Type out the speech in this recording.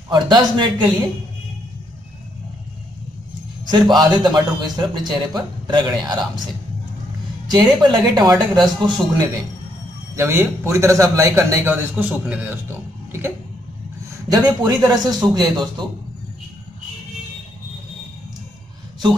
और 10 मिनट के लिए सिर्फ आधे टमाटर को इस तरह अपने चेहरे पर रगड़ें आराम से। चेहरे पर लगे टमाटर के रस को सूखने दें। जब ये पूरी तरह से अप्लाई करने के बाद इसको सूखने दें दोस्तों, ठीक है। जब ये पूरी तरह से सूख जाए दोस्तों,